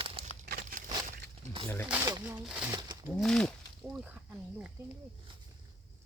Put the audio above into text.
นั่นแหละ ดอกใหญ่ อู้ อุ้ยค่ะ อันนี้ลูกเต็มเลย